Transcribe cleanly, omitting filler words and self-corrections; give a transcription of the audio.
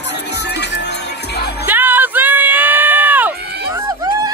Go, Zuriel!